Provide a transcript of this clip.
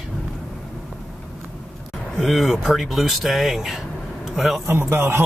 Ooh, a pretty blue Stang. Well, I'm about home.